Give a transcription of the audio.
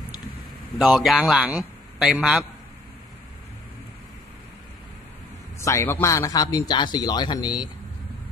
ดอกยางหลังเต็มครับ ใส่มากๆนะครับนินจา 400 คันนี้